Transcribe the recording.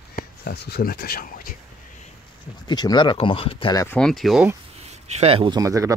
125-ös amúgy. Kicsim, lerakom a telefont, jó? És felhúzom ezeket a